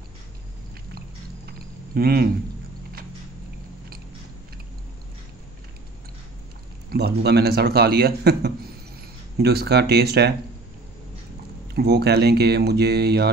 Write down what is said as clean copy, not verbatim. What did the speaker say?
भालू का मैंने सर खा लिया। जो इसका टेस्ट है वो कह लें कि मुझे यार।